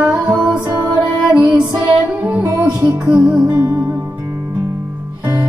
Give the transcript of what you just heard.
青空に線を引く。